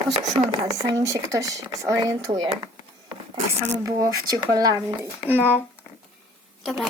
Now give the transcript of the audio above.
Posprzątać, zanim się ktoś zorientuje. Tak samo było w Ciucholandii. No. Dobra.